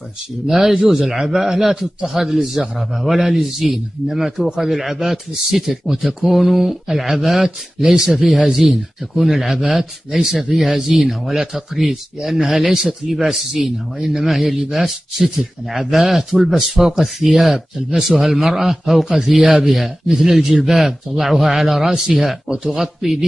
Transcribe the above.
لا يجوز، العباءة لا تتخذ للزخرفة ولا للزينة، إنما تؤخذ العباءة للستر، وتكون العباءة ليس فيها زينة، تكون العباءة ليس فيها زينة ولا تطريز، لأنها ليست لباس زينة وإنما هي لباس ستر. العباءة تلبس فوق الثياب، تلبسها المرأة فوق ثيابها مثل الجلباب، تضعها على رأسها وتغطي.